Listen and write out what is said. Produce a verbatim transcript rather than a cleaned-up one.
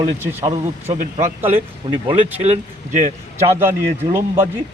বলেছি, শারদ উৎসবের প্রাককালে উনি বলেছিলেন যে চাঁদা নিয়ে জুলুমবাজি।